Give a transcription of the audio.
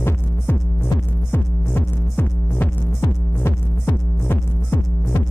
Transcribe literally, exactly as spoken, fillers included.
(no speech)